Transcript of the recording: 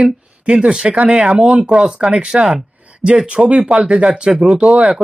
কিন্তু সেখানে এমন ক্রস কানেকশন যে ছবি পাল্টে যাচ্ছে দ্রুত।